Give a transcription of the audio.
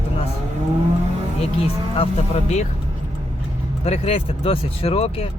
У нас якийсь автопробіг. Перехрестя досить широке.